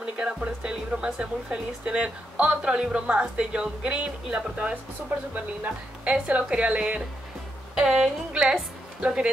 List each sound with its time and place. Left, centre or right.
0.0 s speech: centre
6.0 s speech: right
7.8 s a woman's voice: centre